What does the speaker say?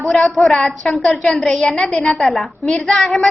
बाबूराव थोरात, शंकर चंद्रे यांना देण्यात आला. मिर्झा अहमद.